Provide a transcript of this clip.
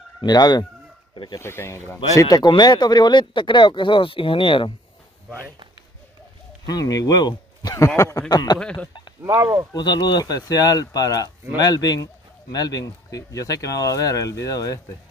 Mira, ve. Creo que es pequeño y grande. Si te comes estos frijolitos, te creo que sos ingeniero. Bye. Mi huevo. Mavo. Un saludo especial para Melvin. Melvin, sí, yo sé que me va a ver el video este.